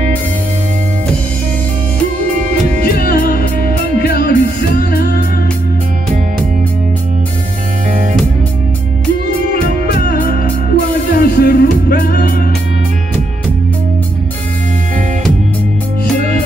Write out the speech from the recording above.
Ku kejar engkau di sana, ku lambat wajah serupa.